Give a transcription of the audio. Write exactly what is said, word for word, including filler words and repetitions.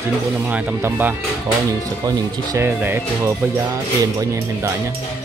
Chín bốn năm hai tám tám ba. Có những sẽ có những chiếc xe rẻ phù hợp với giá tiền của anh em hiện tại nhé.